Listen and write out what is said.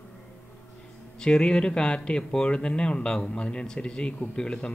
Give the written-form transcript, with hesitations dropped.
ചെറിയൊരു കാറ്റ് എപ്പോഴും തന്നെ ഉണ്ടാകും. അതിനനുസരിച്ച് ഈ കുപ്പികൾ തമ്മിൽ.